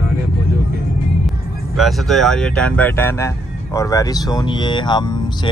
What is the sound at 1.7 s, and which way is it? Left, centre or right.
Speech, centre.